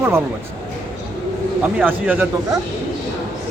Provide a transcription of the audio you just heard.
আমার ভালো লাগছে। আমি 80,000 টাকা।